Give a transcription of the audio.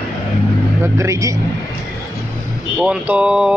Ngegerigi. Untuk